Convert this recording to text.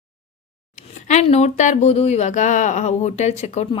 And ನೋಡ್ತಾ ಇರ್ಬೋದು, ಇವಾಗ ಹೋಟೆಲ್ ಚೆಕ್ಔಟ್.